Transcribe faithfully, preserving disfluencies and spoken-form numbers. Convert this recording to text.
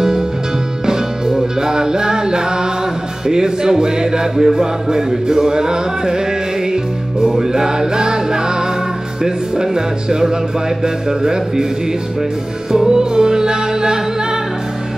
Oh la la la, it's the way that we rock when we're doing our thing. Oh la la la, this the natural vibe that the refugees bring. Oh la la la.